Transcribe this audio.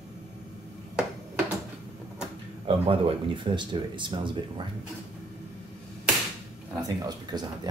Oh, and by the way, when you first do it, it smells a bit rank. And I think that was because I had the